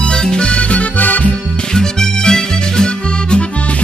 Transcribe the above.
(no speech)